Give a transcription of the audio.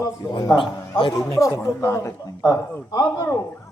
ಆಯ್ತು, ಇದು ನೆಕ್ಸ್ಟ್. ಆದರೂ.